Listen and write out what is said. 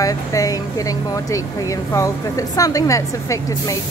I've been getting more deeply involved with. It's something that's affected me